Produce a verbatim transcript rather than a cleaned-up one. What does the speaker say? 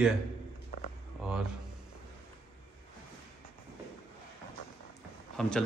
है और हम चल।